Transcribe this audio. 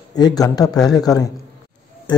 1 घंटा पहले करें।